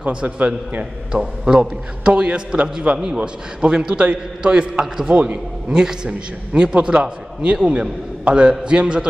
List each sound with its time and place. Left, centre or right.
0.0 s a man's voice: right